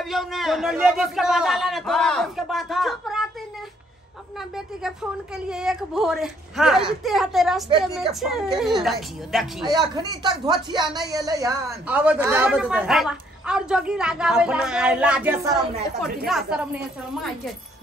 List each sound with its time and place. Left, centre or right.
0.0 s speech: centre
5.5 s speech: centre
9.7 s speech: centre